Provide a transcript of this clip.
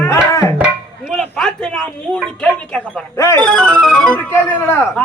உங்களை பார்த்து நான் 3 கேள்வி கேட்க போறேன். டேய், 3 கேள்வி என்னடா?